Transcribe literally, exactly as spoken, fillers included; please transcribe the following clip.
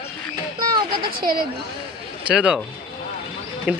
না, ওকে তো ছেড়ে দিই। ছেড়ে দাও। কিন্তু।